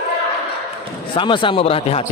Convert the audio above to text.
Sama-sama berhati-hati.